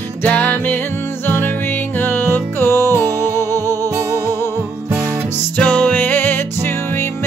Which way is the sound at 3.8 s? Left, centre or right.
Right.